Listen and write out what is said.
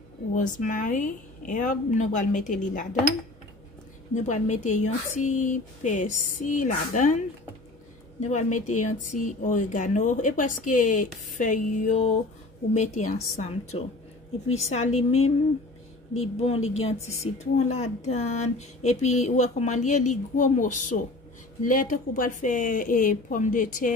Rosemary, herb, nou pral mete li ladan. Nou pral mete yon ti pèsi ladan. Nou pral mete yon ti oregano. E prèske fèy yo ou mete ansanm tou. Epi sa li menm, li bon, li gen yon ti sitwon ladan. Epi ou wè kòman li ye, li gwo moso. Lè tankou pral fè pòmdetè.